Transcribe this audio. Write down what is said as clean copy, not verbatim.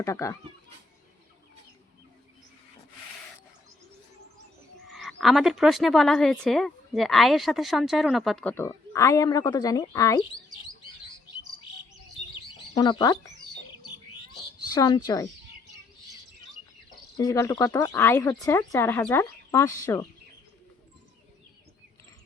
টাকা। আমাদের প্রশ্নে বলা হয়েছে যে আয়ের সাথে সঞ্চয়ের অনুপাত কত। আয় আমরা কত জানি? আয় অনুপাত সঞ্চয় is equal to কত? আয় হচ্ছে 4500।